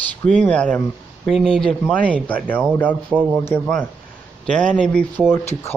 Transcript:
Scream at him, we need this money, but no, Doug Ford won't give money. Then they be forced to